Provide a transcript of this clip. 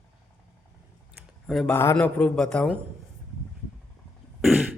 હવે બહારનો પ્રૂફ બતાવું.